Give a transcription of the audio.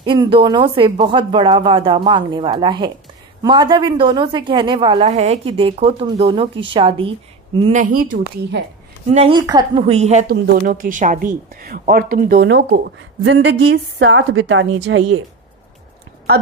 इन दोनों से बहुत बड़ा वादा मांगने वाला है। माधव इन दोनों से कहने वाला है कि देखो, तुम दोनों की शादी नहीं टूटी है, नहीं खत्म हुई है तुम दोनों की शादी, और तुम दोनों को जिंदगी साथ बितानी चाहिए।